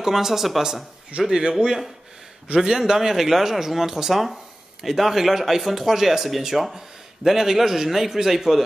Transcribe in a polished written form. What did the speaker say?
Comment ça se passe? Je déverrouille, je viens dans mes réglages, je vous montre ça. Et dans réglages iPhone 3GS bien sûr. Dans les réglages, j'ai Nike plus iPod.